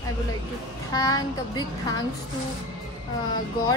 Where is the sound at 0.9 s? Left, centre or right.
Centre.